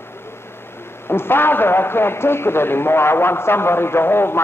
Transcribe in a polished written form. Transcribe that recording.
And Father, I can't take it anymore. I want somebody to hold my